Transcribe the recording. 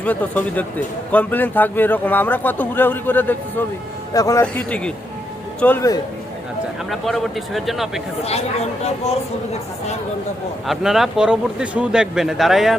তো ছবি দেখতে কমপ্লেন থাকবে এরকম। আমরা কত হুড়াহুড়ি করে দেখছি ছবি, এখন আর কি টিকিট চলবে? আচ্ছা, আমরা পরবর্তী শোয়ের জন্য অপেক্ষা করছি। আপনারা পরবর্তী শো দেখবেন, দাঁড়াইয়া।